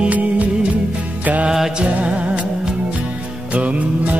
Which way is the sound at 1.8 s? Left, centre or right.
Right.